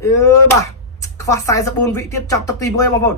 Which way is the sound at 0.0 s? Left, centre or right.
Centre.